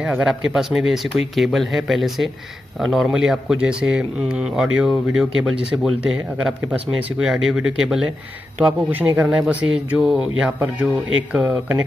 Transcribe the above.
अगर आपके पास में भी ऐसी कोई केबल है पहले से, नॉर्मली आपको जैसे audio video cable जिसे बोलते हैं, अगर आपके पास में ऐसी कोई audio video cable है तो आपको कुछ नहीं करना है, बस ये जो यहाँ पर जो एक कनेक्ट।